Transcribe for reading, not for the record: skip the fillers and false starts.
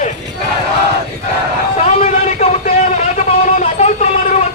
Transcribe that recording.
ಸಾಂವಿಧಾನಿಕ ಹುದ್ದೆಯಾದ ರಾಜಭವನವನ್ನು ಅಪವಿತ್ರ ಮಾಡಿರುವ.